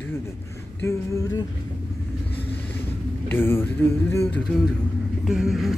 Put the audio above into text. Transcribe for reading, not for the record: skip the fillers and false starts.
Do do do do do do do.